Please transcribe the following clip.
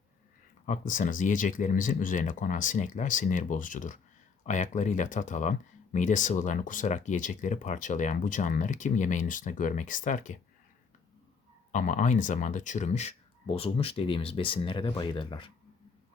Haklısınız, yiyeceklerimizin üzerine konan sinekler sinir bozucudur. Ayaklarıyla tat alan, mide sıvılarını kusarak yiyecekleri parçalayan bu canlıları kim yemeğin üstünde görmek ister ki? Ama aynı zamanda çürümüş, bozulmuş dediğimiz besinlere de bayılırlar.